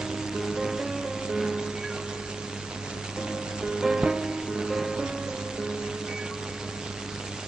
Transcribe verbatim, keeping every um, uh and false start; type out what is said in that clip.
(no speech)